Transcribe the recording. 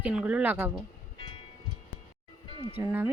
চিকেনগুলো লাগাবো। এই জন্য আমি।